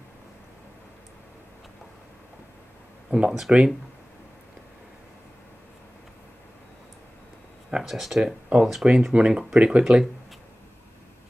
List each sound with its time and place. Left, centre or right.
3.1 s speech: centre
7.7 s speech: centre
8.2 s speech: centre